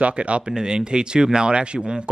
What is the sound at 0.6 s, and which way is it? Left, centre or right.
Speech, right.